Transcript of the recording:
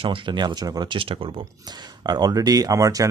সমস্যাটা নিয়ে আলোচনা করার চেষ্টা করব। আর অলরেডি আমার চ্যানেল।